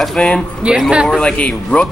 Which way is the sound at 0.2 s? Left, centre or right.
Left.